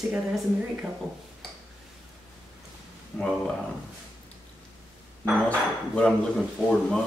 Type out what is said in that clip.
Together as a married couple. Well, what I'm looking forward most.